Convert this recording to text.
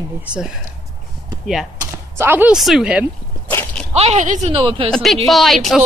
So, yeah. So I will sue him. I heard there's another person. A big bite of